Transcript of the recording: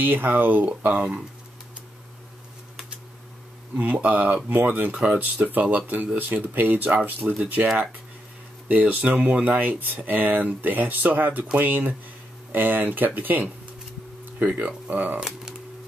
How more than cards developed in this. You know, the page, obviously the jack. There's no more knight, and they still have the queen and kept the king. Here we go.